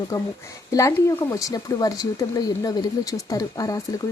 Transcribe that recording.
యోగము. ఇలాంటి యోగం వచ్చినప్పుడు వారి జీవితంలో ఎన్నో వెలుగులు చూస్తారు. ఆ రాశుల గురించి.